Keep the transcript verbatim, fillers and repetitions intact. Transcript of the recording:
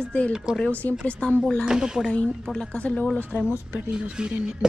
Del correo siempre están volando por ahí, por la casa, y luego los traemos perdidos. Miren.